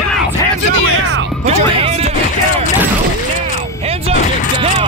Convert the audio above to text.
Hands in the air! Put your hands in the air! Now! Hands up! Now!